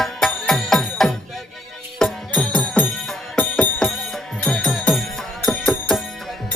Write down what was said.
அத்தகிரி உங்களது.